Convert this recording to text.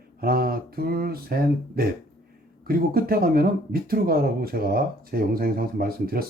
하나, 둘, 셋, 넷. 그리고 끝에 가면은 밑으로 가라고 제가 제 영상에서 항상 말씀드렸습니다.